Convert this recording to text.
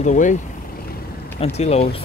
The way until I will.